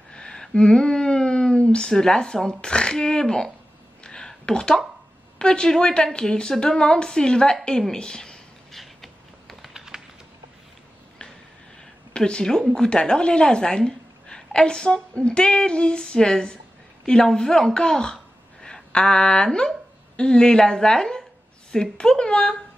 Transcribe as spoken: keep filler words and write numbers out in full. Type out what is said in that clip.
Mmh, cela sent très bon. Pourtant, Petit Loup est inquiet, il se demande s'il va aimer. Petit Loup goûte alors les lasagnes. Elles sont délicieuses. Il en veut encore. Ah non, les lasagnes, c'est pour moi.